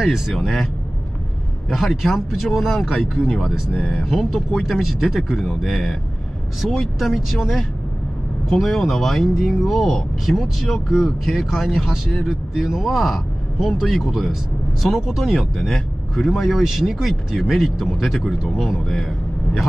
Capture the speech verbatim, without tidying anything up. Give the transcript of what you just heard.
いですよね。やはりキャンプ場なんか行くにはですね、ほんとこういった道出てくるので、そういった道をね、このようなワインディングを気持ちよく軽快に走れるっていうのはほんといいことです。そのことによってね、車酔いしにくいっていうメリットも出てくると思うので、やは